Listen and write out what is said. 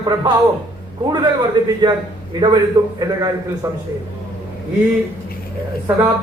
പ്രഭാവം കൂടുതൽ വർദ്ധിപ്പിക്കാൻ ഇടവരുത്തും എന്ന കാര്യത്തിൽ സംശയം. ഈ ശതാബ്ദി.